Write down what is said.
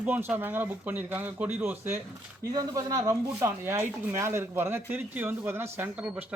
போன்சா மேங்கெல்லாம் book பண்ணியிருக்காங்க. கொடி rose. இது வந்து பார்த்தீங்கன்னா ரம்பூட்டான் என் ஹைட்டுக்கு மேலே இருக்குது பாருங்கள். திருச்சி வந்து பார்த்தீங்கன்னா சென்ட்ரல் பஸ்.